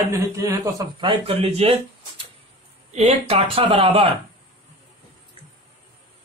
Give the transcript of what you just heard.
नहीं किए हैं तो सब्सक्राइब कर लीजिए। एक काठा बराबर।